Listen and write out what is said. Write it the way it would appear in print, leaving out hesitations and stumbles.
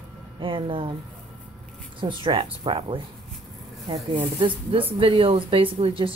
And some straps probably at the end. But this video is basically just